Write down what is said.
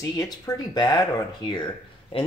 See, it's pretty bad on here. And